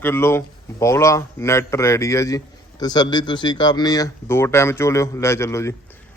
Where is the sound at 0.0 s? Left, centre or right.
Centre.